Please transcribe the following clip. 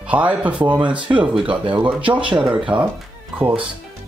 High performance, who have we got there? We've got Josh Addo-Carr, of course,